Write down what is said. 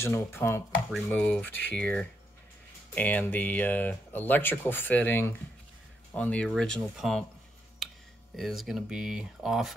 Original pump removed here, and the electrical fitting on the original pump is going to be off.